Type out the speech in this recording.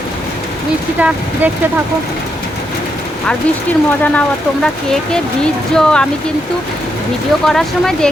বৃষ্টিটা দেখতে থাকো আর বৃষ্টির মজা নাও। আর তোমরা কে কে ভিজছো, আমি কিন্তু ভিডিও করার সময়।